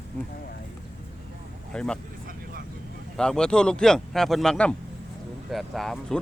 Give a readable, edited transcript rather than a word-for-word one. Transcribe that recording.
ใครมัก ฝากเบอร์โทรลุงเทืองห้าเพิ่นมักนำ 083